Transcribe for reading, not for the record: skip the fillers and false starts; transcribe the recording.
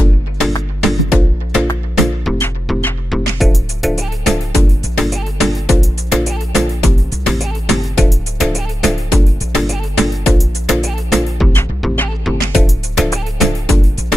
(no speech)